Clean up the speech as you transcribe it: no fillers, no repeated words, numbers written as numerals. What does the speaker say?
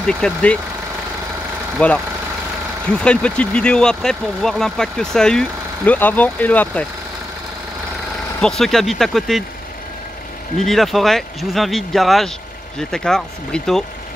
Des 4D. Voilà. Je vous ferai une petite vidéo après pour voir l'impact que ça a eu, le avant et le après. Pour ceux qui habitent à côté de Milly-la-Forêt, je vous invite, garage GT Cars, Brito.